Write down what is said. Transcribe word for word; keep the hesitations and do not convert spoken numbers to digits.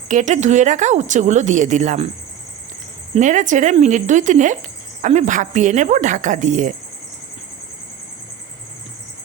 কেটে ধুয়ে রাখা উচ্ছেগুলো দিয়ে দিলাম। নেড়ে চেড়ে মিনিট দুই তিনেক আমি ভাপিয়ে নেব ঢাকা দিয়ে।